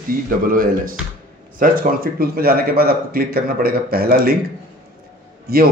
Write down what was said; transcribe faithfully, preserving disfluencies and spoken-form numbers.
T double O L S. Search config tools में जाने के बाद आपको क्लिक करना पड़ेगा पहला लिंक, ये।